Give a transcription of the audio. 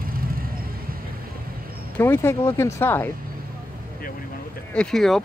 Can we take a look inside? Yeah, what do you want to look at? If you open.